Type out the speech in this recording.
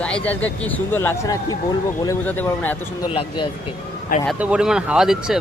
Guys আজকে কি সুন্দর লাগছে না, কি বলবো বলে বোঝাতে পারবো না, এত সুন্দর লাগছে আজকে। আর এত পরিমাণ হাওয়া দিচ্ছে।